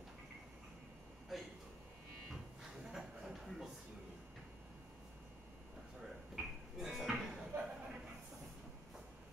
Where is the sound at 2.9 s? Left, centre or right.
Centre.